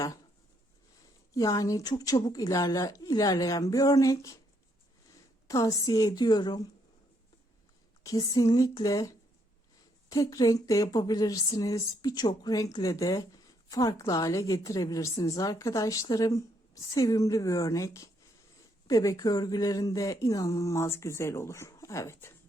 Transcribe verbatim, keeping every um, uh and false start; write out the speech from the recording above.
Yani çok çabuk ilerle, ilerleyen bir örnek. Tavsiye ediyorum. Kesinlikle tek renkle yapabilirsiniz. Birçok renkle de farklı hale getirebilirsiniz arkadaşlarım. Sevimli bir örnek. Bebek örgülerinde inanılmaz güzel olur. Evet.